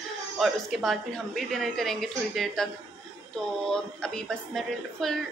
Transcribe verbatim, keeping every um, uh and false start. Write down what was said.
और उसके बाद फिर हम भी डिनर करेंगे थोड़ी देर तक। तो अभी बस मैं फुल।